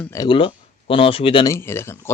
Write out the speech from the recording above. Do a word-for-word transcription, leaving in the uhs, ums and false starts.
এগুলো কোনো অসুবিধা নেই। এই দেখেন।